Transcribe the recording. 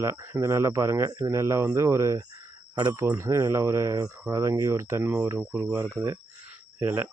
இது நல்லா பாருங்கள். இது நல்லா வந்து ஒரு அடுப்பு வந்து நல்லா ஒரு வதங்கி ஒரு தன்மை ஒரு குழுவாக இருக்குது இதில்.